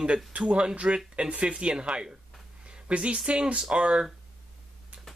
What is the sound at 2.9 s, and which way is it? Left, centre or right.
Speech, right.